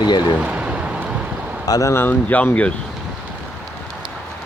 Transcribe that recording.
Geliyor. Adana'nın Camgöz.